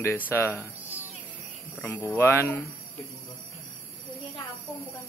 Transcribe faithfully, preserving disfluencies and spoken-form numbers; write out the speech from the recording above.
Desa. Perempuan. Kampung bukan.